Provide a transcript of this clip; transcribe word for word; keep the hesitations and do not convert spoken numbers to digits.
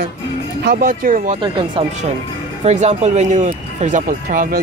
How about your water consumption? For example, when you, for example, travel.